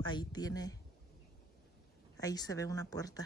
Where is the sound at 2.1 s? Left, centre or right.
Centre.